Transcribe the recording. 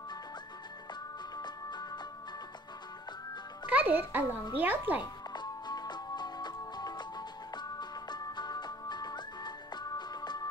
Cut it along the outline.